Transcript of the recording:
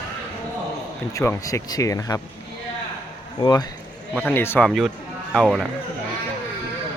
เป็นช่วงเช็คชื่อนะครับ โอ้ยมาท่านนี่ซ้อมอยู่เอาละ